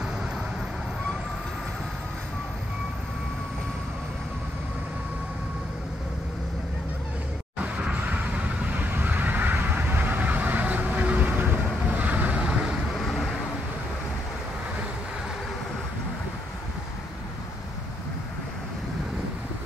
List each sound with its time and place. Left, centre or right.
7.6 s a sound: right
11.9 s vehicle: right
13.0 s vehicle: centre